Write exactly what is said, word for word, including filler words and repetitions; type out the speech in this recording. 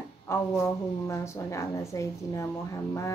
Allahumma sholli ala Sayyidina Muhammad.